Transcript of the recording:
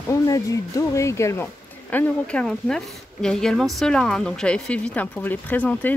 On a du doré également, 1,49 €. Il y a également ceux-là, hein, donc j'avais fait vite hein, pour vous les présenter.